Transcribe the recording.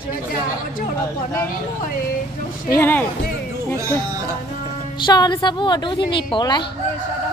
Bây giờ này, so nó sao bố đu thì đi bỏ lại.